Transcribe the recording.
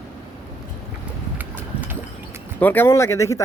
তোমার কেমন লাগে দেখি।